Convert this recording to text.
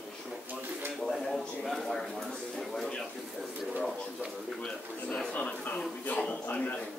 Well, I had to change the wiring harnesses anyway because they were all cheap. Yeah, and that's not uncommon, we get them all the time.